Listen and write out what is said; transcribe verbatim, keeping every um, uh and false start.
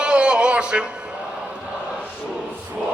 Божим.